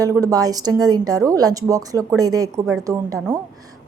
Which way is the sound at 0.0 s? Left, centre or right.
Centre.